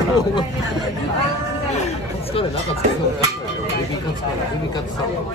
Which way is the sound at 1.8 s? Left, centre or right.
Left.